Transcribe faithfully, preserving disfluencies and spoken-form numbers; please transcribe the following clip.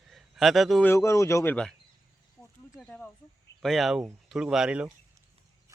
હા, તો તું એવું કર, હું જઉં પેલા. પોટલું ચઢાવવા આવશું. ભાઈ, આવું થોડુંક વારી લઉં.